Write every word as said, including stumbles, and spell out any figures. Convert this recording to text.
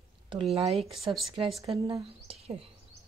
तो like subscribe करना, ठीक है।